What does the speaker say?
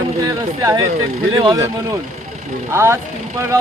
जे रस्ते आहेत ते खुले व्हावे म्हणून आज पिंपळगाव.